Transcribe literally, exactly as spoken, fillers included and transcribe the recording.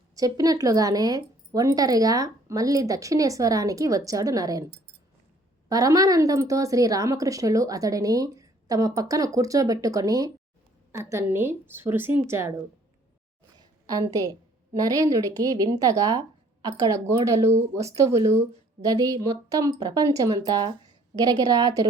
చెప్పినట్లుగానే ఒంటరిగా మళ్ళీ దక్షిణేశ్వరానికి వచ్చాడు నరేన్. పరమానందంతో శ్రీ రామకృష్ణులు అతడిని తమ పక్కన కూర్చోబెట్టుకుని అతన్ని స్పృశించాడు. అంతే, నరేంద్రుడికి వింతగా అక్కడ గోడలు, వస్తువులు, గది, మొత్తం ప్రపంచమంతా గిరగిరా తిరుగు.